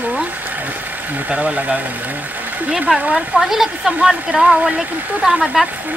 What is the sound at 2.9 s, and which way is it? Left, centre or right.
Speech, centre.